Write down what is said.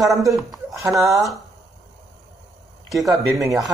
사람들 하나, 걔가 몇 명이야?